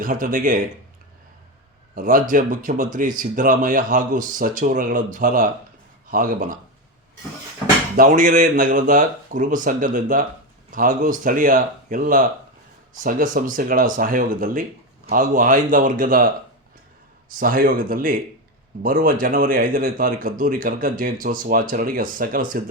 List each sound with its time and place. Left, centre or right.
0.0 s speech: right
2.0 s speech: right
7.9 s speech: right
17.2 s speech: right